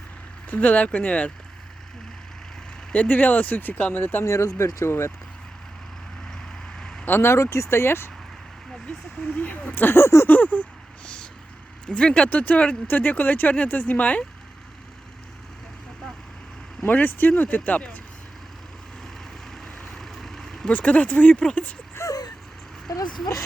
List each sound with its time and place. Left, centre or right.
0.5 s speech: left
2.9 s speech: left
4.3 s speech: left
6.2 s vehicle: centre
7.0 s speech: left
8.9 s speech: left
9.7 s speech: left
10.2 s a sound: left
11.9 s speech: centre
16.8 s speech: left
17.4 s speech: left
19.5 s vehicle: centre
20.7 s speech: left
22.0 s a sound: left